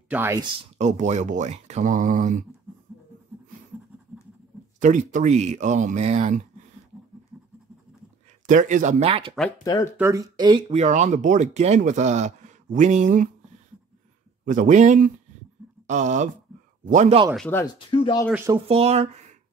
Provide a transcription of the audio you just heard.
Dice. Oh boy, oh boy. Come on. 33. Oh man. There is a match right there. 38. We are on the board again with a win of $1. So that is $2 so far.